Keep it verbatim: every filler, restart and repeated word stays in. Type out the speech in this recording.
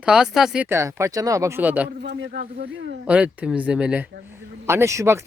Tas tas yeter. Parçana bak şurada. Orada bamya kaldı, görüyor musun? Orayı temizlemeli. Anne şu bak.